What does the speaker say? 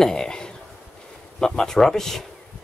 There. Not much rubbish.